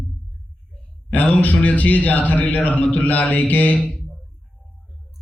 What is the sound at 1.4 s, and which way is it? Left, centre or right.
Speech, left.